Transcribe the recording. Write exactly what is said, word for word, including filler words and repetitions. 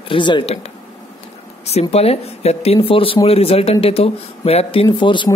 Resultant. Simple आहे. या तीन फोर्समुळे रिझल्टंट येतो. मग या तीन फोर्समुळे.